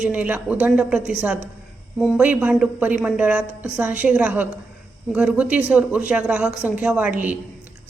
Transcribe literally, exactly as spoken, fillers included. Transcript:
योजनेला उदंड प्रतिसाद. मुंबई भांडुप परिमंडळात सहाशे ग्राहक. घरगुती सौर ऊर्जा ग्राहक संख्या वाढली.